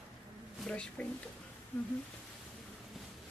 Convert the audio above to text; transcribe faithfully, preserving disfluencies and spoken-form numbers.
Brush paint. ಹ್ಞೂ.